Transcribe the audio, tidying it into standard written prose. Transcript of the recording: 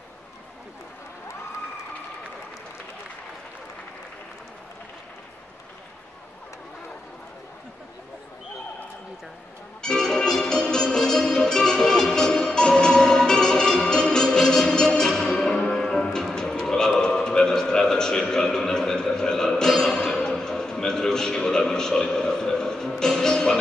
Mi trovavo per la strada circa l'1:33 l'altra notte, mentre uscivo dal mio solito caffè. Quando